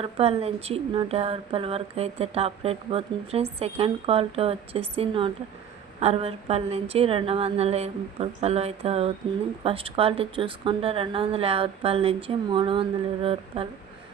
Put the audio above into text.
రూపాయల నుంచి 150 రూపాయల వరకు అయితే టాప్ రేట్ పోతుంది friends. Second quality వచ్చేసి 160 రూపాయల నుంచి 230 రూపాయలు అయితే అవుతుంది. ఫస్ట్ క్వాలిటీ చూసుకుంటే 250 రూపాయల నుంచి 320 రూపాయలు.